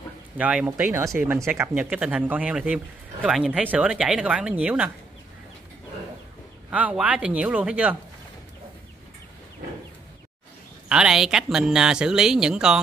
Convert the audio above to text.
Rồi một tí nữa thì mình sẽ cập nhật cái tình hình con heo này thêm. Các bạn nhìn thấy sữa nó chảy nè các bạn, nó nhiễu nè. Đó, quá trời nhiễu luôn, thấy chưa? Ở đây cách mình xử lý những con.